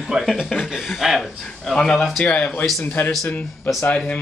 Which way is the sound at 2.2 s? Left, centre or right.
Centre.